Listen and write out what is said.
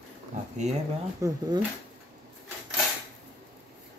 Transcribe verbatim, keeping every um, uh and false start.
Así es, ¿verdad? Uh-huh.